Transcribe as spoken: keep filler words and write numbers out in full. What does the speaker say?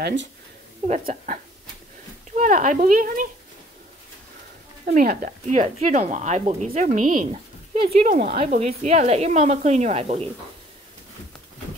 You got some. Do you want an eye boogie, honey? Let me have that. Yes, you don't want eye boogies. They're mean. Yes, you don't want eye boogies. Yeah, let your mama clean your eye boogies.